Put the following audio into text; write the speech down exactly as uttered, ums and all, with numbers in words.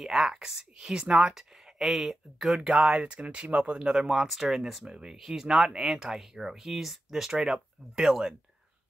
Acts. He's not a good guy that's gonna team up with another monster in this movie. He's not an anti-hero. He's the straight up villain.